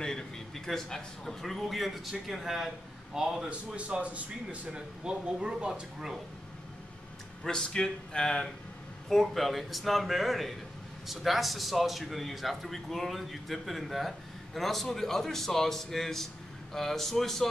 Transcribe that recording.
Meat because Excellent. The bulgogi and the chicken had all the soy sauce and sweetness in it. What we're about to grill, brisket and pork belly, it's not marinated. So that's the sauce you're going to use. After we grill it, you dip it in that. And also the other sauce is soy sauce.